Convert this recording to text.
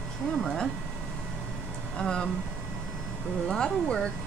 Camera. A lot of work.